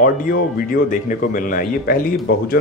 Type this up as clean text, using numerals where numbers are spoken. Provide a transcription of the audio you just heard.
Audio video देखने को मिलना है। ये पहली बहुजन।